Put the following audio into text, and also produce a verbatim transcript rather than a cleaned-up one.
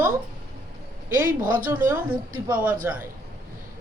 এই ভজনেও মুক্তি পাওয়া যায়।